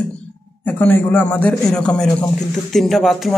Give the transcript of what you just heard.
এখন এগুলো আমাদের এরকম এরকম কিন্তু তিনটা বাথরুম।